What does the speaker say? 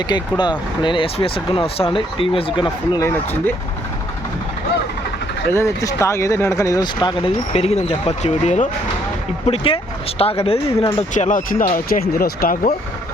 AK కూడా line, SVS కూడా వస్తుంది, టీవీఎస్ కూడా ఫుల్ లైన్ వచ్చింది. ప్రజెంట్ అయితే స్టాక్ అయితే నేను ఈరోజు స్టాక్ అనేది పెరిగిందని చెప్పొచ్చు వీడియోలో. ఇప్పటికే స్టాక్ అనేది ఇది వచ్చి ఎలా వచ్చిందో అలా వచ్చేసింది ఈరోజు స్టాకు.